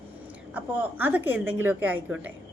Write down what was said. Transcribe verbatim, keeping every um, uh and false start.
അപ്പോൾ അതൊക്കെ എന്തെങ്കിലുമൊക്കെ ആയിക്കോട്ടെ.